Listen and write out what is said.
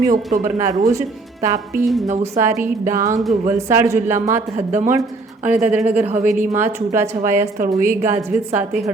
ઓક્ટોબરના રોજ તાપી, નવસારી, ડાંગ, વલસાડ જિલ્લામાં તથા દમણ અને દાદરાનગર હવેલીમાં છૂટાછવાયા સ્થળોએ ગાજવીજ સાથે.